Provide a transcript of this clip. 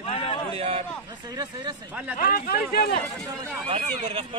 یار.